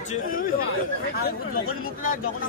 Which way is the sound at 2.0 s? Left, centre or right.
Left.